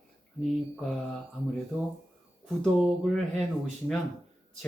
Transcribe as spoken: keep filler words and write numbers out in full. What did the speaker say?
그러니까 아무래도 구독을 해 놓으시면.